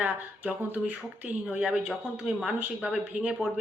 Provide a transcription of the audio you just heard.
যখন তুমি শক্তিহীন হয়ে যাবে, যখন তুমি মানসিকভাবে ভেঙে পড়বে।